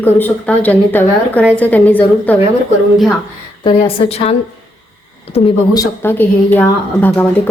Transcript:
करू शकता. ज्यांनी तव्यावर करायचं त्यांनी जरूर तव्यावर करून घ्या. तर हे असं छान तुम्ही बघू शकता की हे या भागामध्ये.